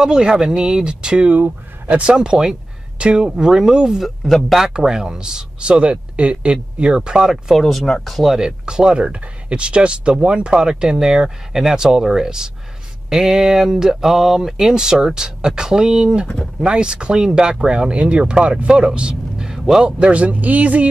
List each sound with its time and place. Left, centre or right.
0.0 s speech: centre
4.0 s speech: centre
7.6 s speech: centre
8.3 s speech: centre
20.0 s speech: right